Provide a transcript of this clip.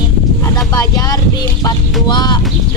Ada Bajar di 42.